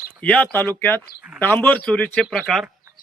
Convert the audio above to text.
या तालुक्यात डांबर चोरीचे प्रकार.